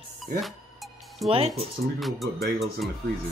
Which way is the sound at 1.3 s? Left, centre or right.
Right.